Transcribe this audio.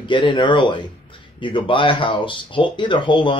Get in early. You could buy a house, either hold on.